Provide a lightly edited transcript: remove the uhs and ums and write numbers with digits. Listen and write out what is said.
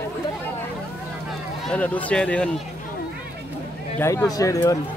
Đây là đua xe địa hình. Giải đua xe địa hình.